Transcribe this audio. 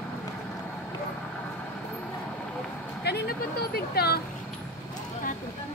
Kanino po tubig to?